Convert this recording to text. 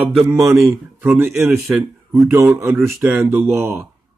The money from the innocent who don't understand the law.